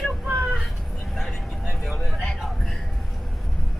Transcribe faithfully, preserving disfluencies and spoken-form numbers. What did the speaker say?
ได้กินได้เดียวเลย ได้หรอก